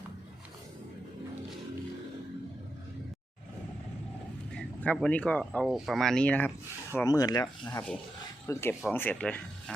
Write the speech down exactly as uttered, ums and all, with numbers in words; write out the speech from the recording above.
ครับวันนี้ก็เอาประมาณนี้นะครับเพราะว่ามืดแล้วนะครับผมเพิ่งเก็บของเสร็จเลย